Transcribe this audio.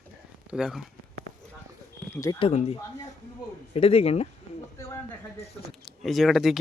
তো দেখো গেটটা কোন দিকে, এটা দিয়ে গেট না? এই জায়গাটা দিয়ে।